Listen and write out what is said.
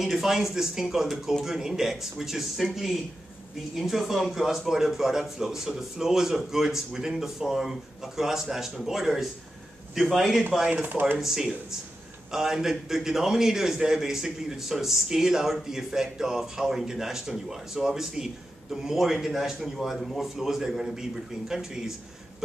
He defines this thing called the Kobrin index, which is simply the intra-firm cross-border product flows, so the flows of goods within the firm across national borders, divided by the foreign sales. And the denominator is there basically to sort of scale out the effect of how international you are. So obviously, the more international you are, the more flows there are going to be between countries.